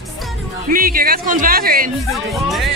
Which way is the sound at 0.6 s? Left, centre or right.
Right.